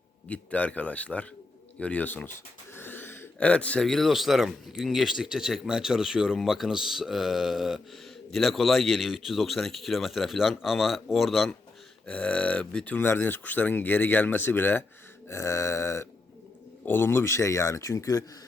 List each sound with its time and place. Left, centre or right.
0.3 s speech: left
2.7 s wheeze: left
3.4 s speech: left
3.8 s speech: centre
12.0 s speech: left
13.1 s speech: left
15.3 s a sound: left
16.8 s speech: left